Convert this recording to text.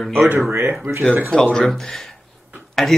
Odorir, which is the cauldron. And